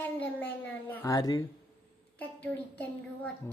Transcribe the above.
ആര്?